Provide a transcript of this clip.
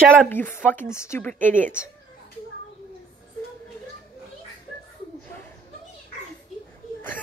Shut up, you fucking stupid idiot.